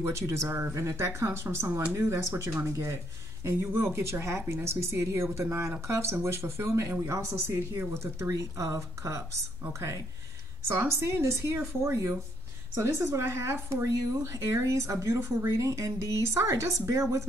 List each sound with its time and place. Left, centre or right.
0.0 s speech: right
10.7 s speech: right